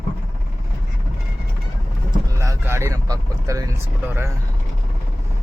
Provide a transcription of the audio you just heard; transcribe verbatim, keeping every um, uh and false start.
ಎಲ್ಲ ಗಾಡಿ ನಮ್ಮ ಪಕ್ಕ ಪಕ್ಕದಲ್ಲಿ ನಿಲ್ಲಿಸ್ಬಿಟ್ಟವ್ರೆ.